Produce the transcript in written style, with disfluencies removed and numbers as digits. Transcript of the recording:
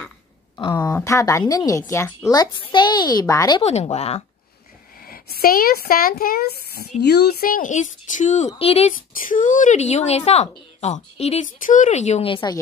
다 맞는 얘기야. Let's say 말해보는 거야. Say a sentence using is to, it is to를 이용해서, it is to를 이용해서.